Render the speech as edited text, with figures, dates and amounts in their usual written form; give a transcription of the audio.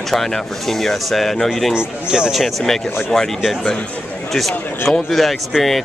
Trying out for Team USA. I know you didn't get the chance to make it like Whitey did, but just going through that experience.